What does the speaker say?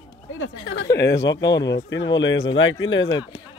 এ ছক্কা মারবো, 3 বল হয়ে গেছে, যাক 3 হয়েছে।